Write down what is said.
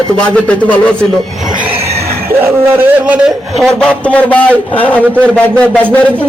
তো আগেরটাই তো ভালো ছিল। আল্লাহ রে, মানে আমার বাপ তোমার ভাই, আর আমি তোমার বাগনা বাগনারে।